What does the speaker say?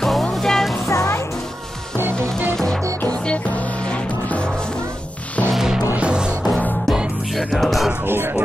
Cold outside?